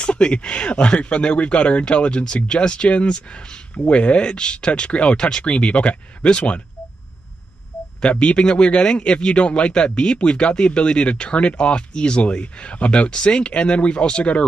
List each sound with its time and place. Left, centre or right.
0.0 s a man's voice: left
8.0 s a man's voice: left